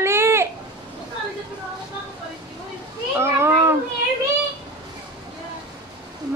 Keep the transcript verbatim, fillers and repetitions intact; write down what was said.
Dali! Oo. Hear me?